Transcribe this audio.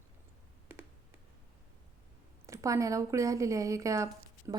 तर पाण्याला उकळी आलेली आहे. एका.